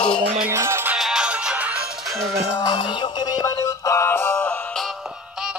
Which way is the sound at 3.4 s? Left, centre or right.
Left.